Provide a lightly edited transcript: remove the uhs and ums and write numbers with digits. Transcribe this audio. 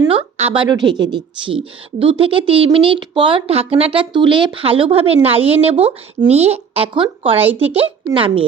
আবারও ঢেকে দিচ্ছি। 2 থেকে 3 মিনিট পর ঢাকনাটা তুলে ভালোভাবে নাড়িয়ে নেব, নিয়ে এখন কড়াই থেকে নামিয়ে।